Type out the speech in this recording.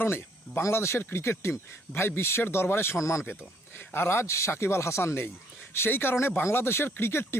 কারণে বাংলাদেশের cricket team ভাই বিশ্বের দরবারে সম্মান পেত। আর আজ সাকিব আল হাসান নেই, সেই কারণে বাংলাদেশের ক্রিকেট টিম।